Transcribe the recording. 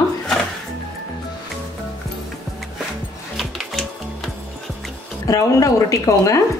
ரவுண்டாக உருட்டிக்கோங்க.